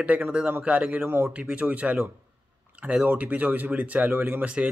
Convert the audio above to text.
ഇട്ടേക്കുന്നത് നമുക്ക് ആരെങ്കിലും OTP ചോദിച്ചാലോ, അതായത് OTP ചോദിച്ച് വിളിച്ചാലോ അല്ലെങ്കിൽ മെസ്സേജ്.